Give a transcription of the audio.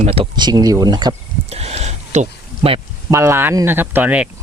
มาตกชิงหลิวนะครับ ตกแบบ balance นะครับ ตอนแรก